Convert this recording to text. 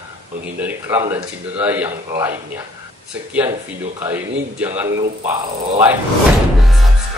Menghindari kram dan cedera yang lainnya. Sekian video kali ini, jangan lupa like, comment, dan subscribe.